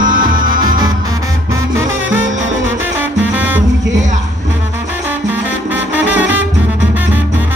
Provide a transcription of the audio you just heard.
Oh, yeah.